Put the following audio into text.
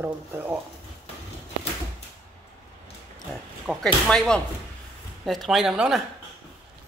រទៅអកកោះកេះថ្មីបងនេះថ្មីតែម្ដងណា។